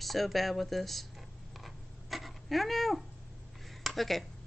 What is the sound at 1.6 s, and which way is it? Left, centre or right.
Cat, centre.